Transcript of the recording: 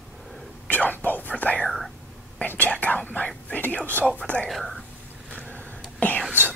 Jump over there and check out my videos over there. And.